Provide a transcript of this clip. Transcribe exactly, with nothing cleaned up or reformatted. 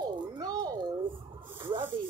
Oh no! Grubby.